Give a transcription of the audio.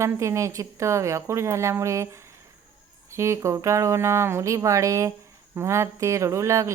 खंतीने चित्त व्याकुळ झाल्यामुळे कवटाळून मुलीबाळे म्हणत ते रडू लागले.